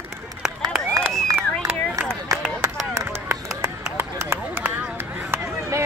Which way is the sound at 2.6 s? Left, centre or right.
Right.